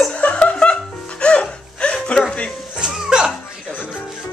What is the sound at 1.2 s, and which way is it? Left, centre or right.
Music, centre.